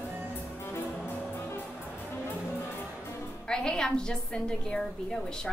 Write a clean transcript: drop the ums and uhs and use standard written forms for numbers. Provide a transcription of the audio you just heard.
All right, hey, I'm Jacinda Garabito with